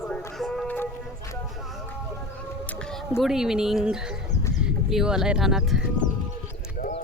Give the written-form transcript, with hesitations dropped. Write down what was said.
Good evening. Leo आलाय रानात.